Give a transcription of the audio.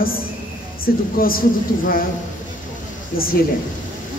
Се докосва до това насилие.